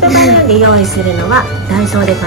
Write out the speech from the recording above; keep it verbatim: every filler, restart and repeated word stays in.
バルーンで用意するのはダイソーで買